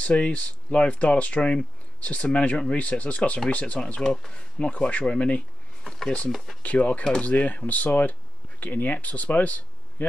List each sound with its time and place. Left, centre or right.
0.0 s speech: left
3.8 s speech: centre
4.6 s speech: left
5.9 s a sound: centre
6.3 s speech: centre
6.6 s speech: left